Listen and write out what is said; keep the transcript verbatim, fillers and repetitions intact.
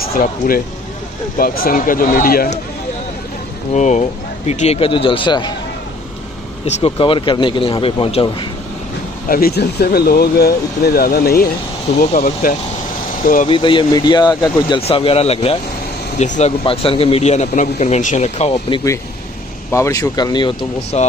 इस तरह पूरे पाकिस्तान का जो मीडिया है वो P T I का जो जलसा है इसको कवर करने के लिए यहाँ पे पहुँचा हुआ है। अभी जलसे में लोग इतने ज़्यादा नहीं हैं, सुबह का वक्त है, तो अभी तो ये मीडिया का कोई जलसा वगैरह लग रहा है। जिस तरह कोई पाकिस्तान के मीडिया ने अपना कोई कन्वेंशन रखा हो, अपनी कोई पावर शो करनी हो, तो वो।